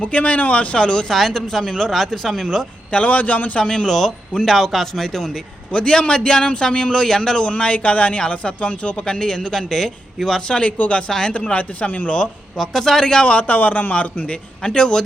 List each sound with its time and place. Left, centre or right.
0.0 s speech: left
0.8 s speech: left
1.1 s a man's voice: centre
1.4 s a man's voice: centre
2.9 s a man's voice: left
3.8 s a man's voice: centre
5.3 s a man's voice: left
7.6 s speech: left
9.0 s a man's voice: left
10.7 s speech: left
12.5 s a man's voice: centre
13.2 s speech: left
13.6 s a man's voice: left
14.6 s a man's voice: left